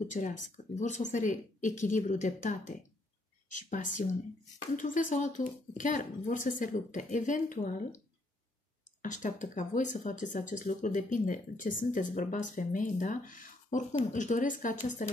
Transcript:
cucerească. Vor să ofere echilibru, dreptate și pasiune. Într-un fel sau altul, chiar vor să se lupte. Eventual, așteaptă ca voi să faceți acest lucru, depinde ce sunteți, bărbați, femei, da? Oricum, își doresc ca această